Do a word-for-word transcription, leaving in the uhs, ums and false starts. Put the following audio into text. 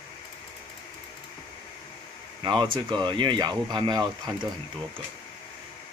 然后这个因为雅虎拍卖要刊登很多个。